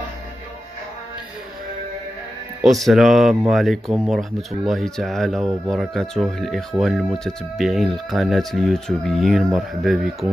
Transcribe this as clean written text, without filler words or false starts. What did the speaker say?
والسلام عليكم ورحمة الله تعالى وبركاته. الإخوان المتتبعين القناة اليوتيوبيين، مرحبا بكم.